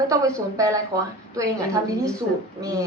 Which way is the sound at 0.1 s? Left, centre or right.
Centre.